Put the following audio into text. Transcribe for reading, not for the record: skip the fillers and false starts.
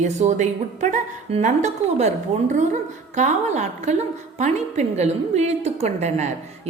யசோதை உட்பட நந்தகோபர் போன்றோரும் காவலாட்களும் பணிப்பெண்களும் விழித்து கொண்டனர்.